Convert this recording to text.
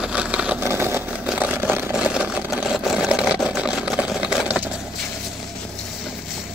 (no speech)